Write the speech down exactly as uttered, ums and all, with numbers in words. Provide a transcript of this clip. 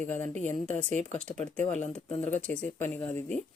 కాదంటే ఎంతసేపు కష్టపడితే వాళ్ళు అంత తొందరగా చేసే పని కాదు ఇది.